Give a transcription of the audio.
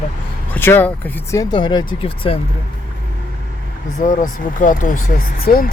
Хоча коефіцієнти горять тільки в центрі. Зараз викатуюся з центру.